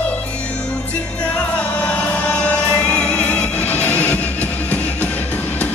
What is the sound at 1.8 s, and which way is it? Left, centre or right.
Music, centre.